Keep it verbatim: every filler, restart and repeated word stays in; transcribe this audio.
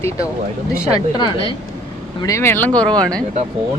കേട്ടോ. ഇത് ഷട്ടറാണ്. ഇവിടെയും വെള്ളം കുറവാണ്. ചേട്ടാ, ഫോൺ.